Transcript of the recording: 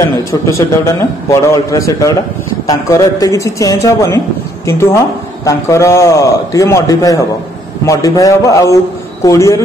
ନୁହେଁ, ଛୋଟ ସେଟଅପ୍ଟା ନୁହେଁ, ବଡ଼ ଅଲ୍ଟ୍ରା ସେଟଅପ୍ଟା। ତାଙ୍କର ଏତେ କିଛି ଚେଞ୍ଜ ହବନି, କିନ୍ତୁ ହଁ, ତାଙ୍କର ଟିକେ ମଡିଫାଏ ହବ ଆଉ 20ରୁ।